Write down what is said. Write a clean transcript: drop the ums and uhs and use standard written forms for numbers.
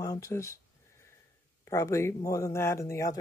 Ounces. Probably more than that in the other.